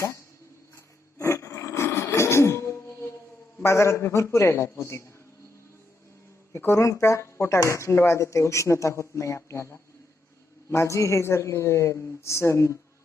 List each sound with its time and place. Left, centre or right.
1.2 s a sound: left
3.6 s a man's voice: left
6.6 s speech: left